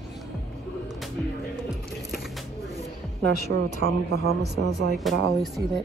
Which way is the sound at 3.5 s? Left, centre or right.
Right.